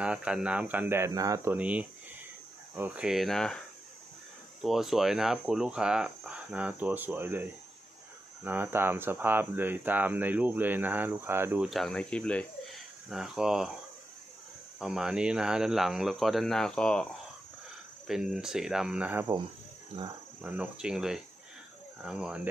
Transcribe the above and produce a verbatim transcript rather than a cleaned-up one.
กันน้ำกันแดดนะฮะตัวนี้ โอเคนะ ตัวสวยนะครับคุณลูกค้านะตัวสวยเลย นะตามสภาพเลยตามในรูปเลยนะฮะลูกค้าดูจากในคลิปเลย นะก็ ประมาณนี้นะฮะด้านหลังแล้วก็ด้านหน้าก็ เป็นสีดำนะครับผมนะมันนกจริงเลย หางอน